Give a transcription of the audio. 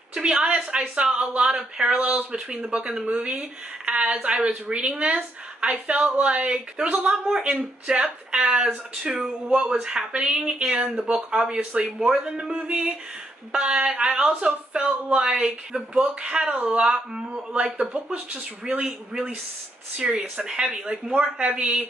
To be honest, I saw a lot of parallels between the book and the movie as I was reading this. I felt like there was a lot more in depth as to what was happening in the book, obviously more than the movie, but I also felt like the book had a lot more, like the book was just really, really serious and heavy, like more heavy.